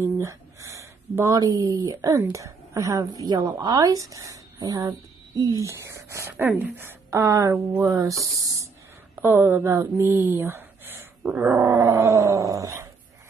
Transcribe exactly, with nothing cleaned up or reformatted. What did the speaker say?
Body, and I have yellow eyes. I have E, and I was all about me.